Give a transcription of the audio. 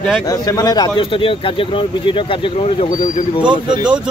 ସେମାନେ ରାଜ୍ୟସ୍ତରୀୟ କାର୍ଯ୍ୟକ୍ରମ, ବିଜେଡିର କାର୍ଯ୍ୟକ୍ରମରେ ଯୋଗ ଦେଉଛନ୍ତି।